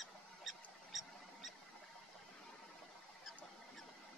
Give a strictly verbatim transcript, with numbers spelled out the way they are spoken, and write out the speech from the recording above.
(no speech)